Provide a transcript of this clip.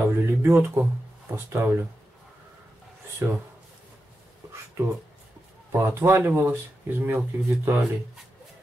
Лебедку, поставлю все, что поотваливалось из мелких деталей.